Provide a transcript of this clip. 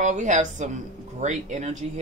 We have some great energy here.